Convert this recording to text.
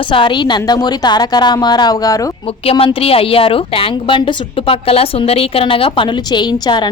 ఒకసారి నందమూరి తారక రామారావు గారు ముఖ్యమంత్రి అయ్యారు. ట్యాంక్ బండ్ చుట్టుపక్కల సుందరీకరణగా పనులు చేయించారు.